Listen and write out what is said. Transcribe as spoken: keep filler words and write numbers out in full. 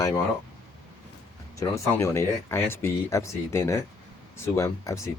မှာတော့ကျွန်တော်စောင့်မျှော်နေတဲ့ I S P F C အသင်းနဲ့ Suwon F C။